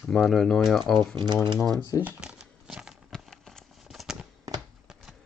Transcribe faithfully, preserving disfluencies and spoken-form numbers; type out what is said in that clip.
Manuel Neuer auf neunundneunzig.